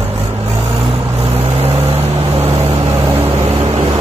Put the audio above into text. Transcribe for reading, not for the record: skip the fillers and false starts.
(no speech)